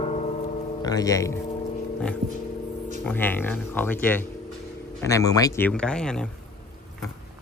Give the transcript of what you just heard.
Rất là dày nè. Món hàng đó khỏi phải chê. Cái này mười mấy triệu một cái anh em.